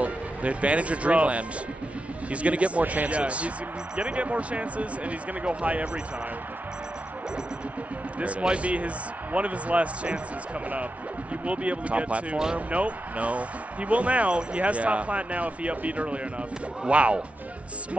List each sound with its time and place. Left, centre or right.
0.0 s speech: right
8.2 s speech: right
11.4 s speech: right